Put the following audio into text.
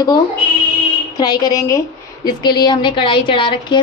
को फ्राई करेंगे, जिसके लिए हमने कढ़ाई चढ़ा रखी है।